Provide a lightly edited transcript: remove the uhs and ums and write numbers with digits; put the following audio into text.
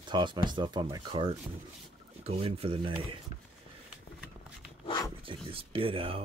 Toss my stuff on my cart and go in for the night. Let me take this bit out.